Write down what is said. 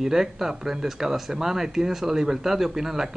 Directa, aprendes cada semana y tienes la libertad de opinar en la